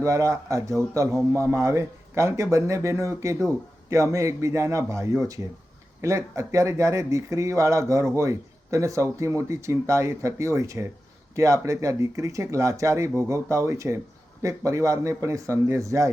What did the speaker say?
દ્વારા આ જવતલ હોમવામાં આવે, કારણ કે બંને બહેનોએ કીધું કે અમે એકબીજાના ભાઈઓ છીએ. એટલે અત્યારે જ્યારે દીકરીવાળા ઘર હોય તો એને સૌથી મોટી ચિંતા એ થતી હોય છે કે આપણે ત્યાં દીકરી છે કે લાચારી ભોગવતા હોય છે, તો એક પરિવારને પણ એ સંદેશ જાય.